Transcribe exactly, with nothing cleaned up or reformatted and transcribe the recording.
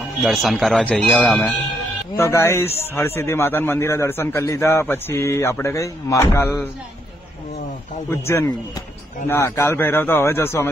દર્શન કરવા જઈએ હવે અમે. તો ગાઈસ, હરસિદ્ધિ માતાના મંદિરે દર્શન કરી લીધા. પછી આપણે કઈ મહાકાલ ઉજ્જૈન, ના, કાલ ભૈરવ તો હવે જશું અમે.